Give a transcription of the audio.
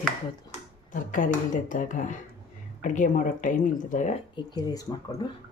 ತಿನ್ಬೋದು. ತರಕಾರಿ ಇಲ್ಲದಿದ್ದಾಗ, ಅಡುಗೆ ಮಾಡೋಕ್ಕೆ ಟೈಮ್ ಇಲ್ದಿದ್ದಾಗ ಈ ಗೀ ರೈಸ್ ಮಾಡಿಕೊಂಡು.